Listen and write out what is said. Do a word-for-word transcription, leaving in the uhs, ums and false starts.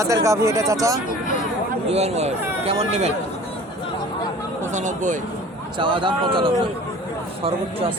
তাদের গাভী এটা চাচা? জোয়ান বয়স। কেমন নেবেন? পঁচানব্বই। চাওয়া দাম পঁচানব্বই, সর্বোচ্চ।